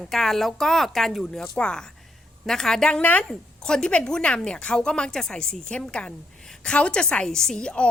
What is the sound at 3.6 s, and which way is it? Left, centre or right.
A woman's voice, centre.